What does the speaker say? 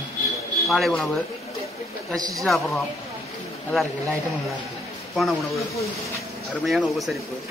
காலை உணவு ரசித்து சாப்பிட்றோம். நல்லா இருக்குது, எல்லா ஐட்டமும் நல்லா இருக்குது. சிறப்பான உணவு, அருமையான உபசரிப்பு.